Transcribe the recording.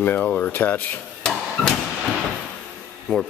Email or attach more.